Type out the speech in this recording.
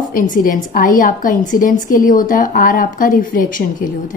Incidence. आई आपका incidence के लिए होता है, आर आपका रिफ्रैक्शन के लिए होता है।